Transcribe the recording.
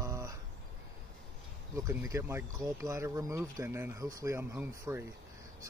Looking to get my gallbladder removed, and then hopefully I'm home free.